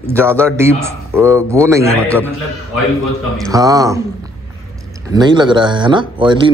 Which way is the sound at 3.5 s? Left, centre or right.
Centre.